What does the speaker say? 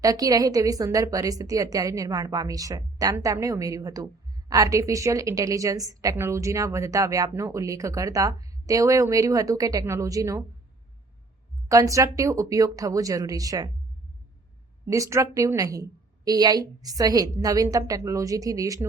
ટકી રહે તેવી સુંદર પરિસ્થિતિ અત્યારે નિર્માણ પામી છે, તેમ તેમણે ઉમેર્યું હતું. આર્ટિફિશિયલ ઇન્ટેલિજન્સ ટેકનોલોજીના વધતા વ્યાપનો ઉલ્લેખ કરતા તેઓએ ઉમેર્યું હતું કે ટેકનોલોજીનો કન્સ્ટ્રક્ટિવ ઉપયોગ થવો જરૂરી છે, ડિસ્ટ્રક્ટિવ નહીં. એઆઈ સહિત નવીનતમ ટેકનોલોજીથી દેશનું